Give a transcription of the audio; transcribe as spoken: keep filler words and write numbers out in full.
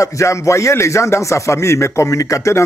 J'ai envoyé les gens dans sa famille, mes communicateurs dans